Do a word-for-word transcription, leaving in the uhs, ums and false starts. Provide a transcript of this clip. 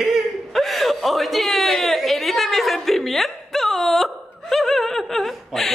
Oye, heriste mis sentimientos.